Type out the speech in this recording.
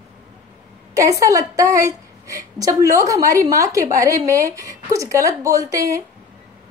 कैसा लगता है जब लोग हमारी माँ के बारे में कुछ गलत बोलते हैं?